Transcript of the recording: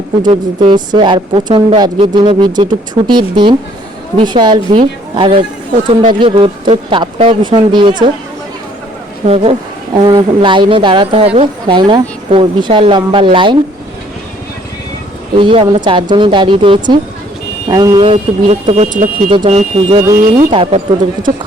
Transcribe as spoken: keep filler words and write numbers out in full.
পুজো দিতে এসছে। আর প্রচণ্ড আজকের দিনে ভিড়, যেহেতু ছুটির দিন বিশাল ভিড়। আর প্রচণ্ড আজকে রোদের তাপটাও ভীষণ দিয়েছে। দেখো, লাইনে দাঁড়াতে হবে, লাইনে বিশাল লম্বা লাইন। এই যে আমরা চারজনই দাঁড়িয়ে রয়েছি। আর মেয়ে একটু বিরক্ত করছিল খিদের জন্য, পুজো দিয়ে নিই, তারপর তোদের কিছু।